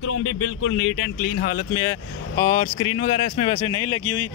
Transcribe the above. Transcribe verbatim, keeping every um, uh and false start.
Room भी बिल्कुल neat and clean हालत में है और स्क्रीन वगैरह इसमें वैसे नहीं लगी हुई।